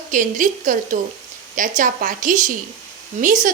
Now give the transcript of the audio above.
केंद्रित करतो. त्याच्या पाठीशी मी.